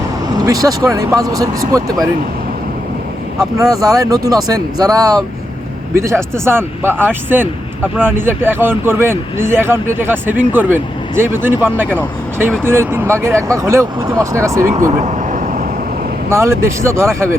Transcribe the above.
কিন্তু বিশ্বাস করেন, এই 5 বছর কিছু করতে পারিনি। আপনারা যারাই নতুন আছেন, যারা বিদেশে আসতে চান বা আসছেন, আপনারা নিজে একটা অ্যাকাউন্ট করবেন, নিজে অ্যাকাউন্টে টাকা সেভিং করবেন। যেই বেতনই পান না কেন, সেই বেতনের 3 ভাগের 1 ভাগ হলেও প্রতি মাসে টাকা সেভিং করবেন, না হলে দেশে যা ধরা খাবেন।